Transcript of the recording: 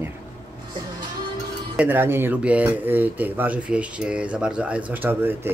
Generalnie nie lubię tych warzyw jeść za bardzo, a zwłaszcza.